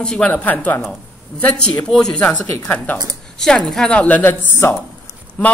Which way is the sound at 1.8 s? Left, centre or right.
Centre.